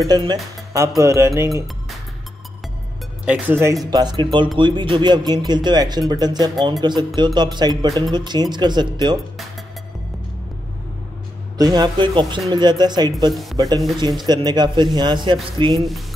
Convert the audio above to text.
Button में आप running, exercise, basketball, कोई भी जो भी आप गेम खेलते हो एक्शन बटन से आप ऑन कर सकते हो। तो आप साइड बटन को चेंज कर सकते हो। तो यहाँ आपको एक ऑप्शन मिल जाता है साइड बटन को चेंज करने का। फिर यहाँ से आप स्क्रीन